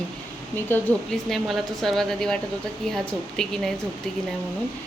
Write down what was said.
मी तर झोपलीच नाही. मला तर सर्वात आधी वाटत होतं की हा झोपते की नाही, झोपते की नाही म्हणून.